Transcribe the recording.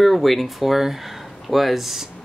We were waiting for was